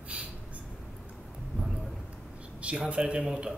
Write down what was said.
市販されているものとは。